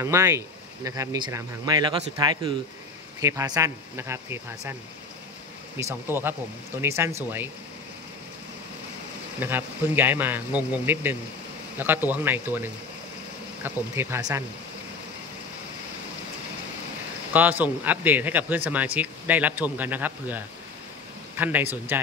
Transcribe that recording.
างไหมนะครับมีฉลามหางไหมแล้วก็สุดท้ายคือเทพาสั้นนะครับเทพาสั้น มี2ตัวครับผมตัวนี้สั้นสวย นะครับเพิ่งย้ายมางงๆนิดนึงแล้วก็ตัวข้างในตัวหนึ่ง ครับผมเทพาสั้น ก็ส่งอัปเดตให้กับเพื่อนสมาชิกได้รับชมกันนะครับเผื่อ ท่านใดสนใจ